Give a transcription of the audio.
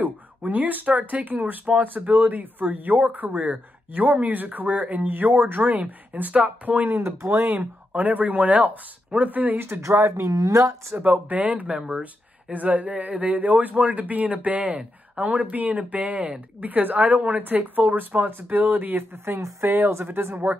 When you start taking responsibility for your career, your music career, and your dream, and stop pointing the blame on everyone else. One of the things that used to drive me nuts about band members is that they always wanted to be in a band. I want to be in a band because I don't want to take full responsibility if the thing fails, if it doesn't work.